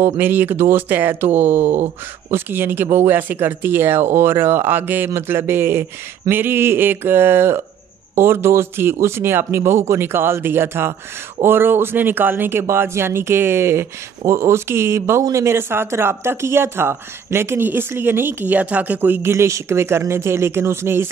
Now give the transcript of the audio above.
मेरी एक दोस्त है, तो उसकी यानी कि बहू ऐसे करती है और आगे मतलब मेरी एक और दोस्त थी, उसने अपनी बहू को निकाल दिया था और उसने निकालने के बाद यानी कि उसकी बहू ने मेरे साथ राब्ता किया था, लेकिन इसलिए नहीं किया था कि कोई गिले शिकवे करने थे, लेकिन उसने इस।